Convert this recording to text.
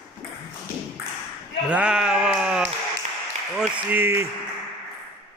Bravo! Così!